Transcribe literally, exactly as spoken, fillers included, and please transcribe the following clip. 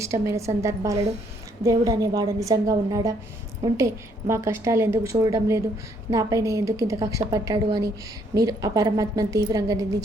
క్లిష్టమైన సందర్భాలలో దేవుడు అనేవాడు నిజంగా ఉన్నాడా? ఉంటే మా కష్టాలు ఎందుకు చూడడం లేదు? నాపైన ఎందుకు ఇంత కక్ష పట్టాడు అని మీరు ఆ పరమాత్మను తీవ్రంగా నిందించారు.